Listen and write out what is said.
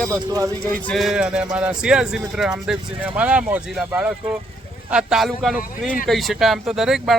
બસો આવી ગઈ છે અને અમારા સીઆરસી મિત્ર રામદેવસિંહને અમારા મોજીલા બાળકો, આ તાલુકાનું ક્રીમ કહી શકાય. આમ તો દરેક બાળક.